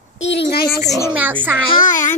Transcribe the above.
Eating ice cream outside. Hi, I'm